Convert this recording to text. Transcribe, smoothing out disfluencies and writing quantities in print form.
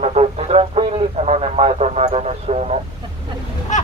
Tutti tranquilli e non è mai tornato nessuno.